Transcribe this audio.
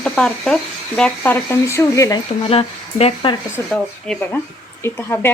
Part, back part मी शिवलेला आहे. तुम्हाला back पार्टसुद्धा हे बघा, इथं हा बॅक.